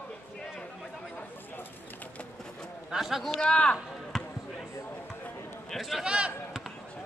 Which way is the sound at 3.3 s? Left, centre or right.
Centre.